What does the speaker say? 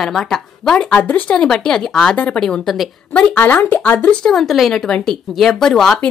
అనమాట. వాడి అదృష్టాన్ని బట్టి అది ఆధారపడి ఉంటుంది. మరి అలాంటి అదృష్టవంతులైనటువంటి ఎవ్వరు ఆపి.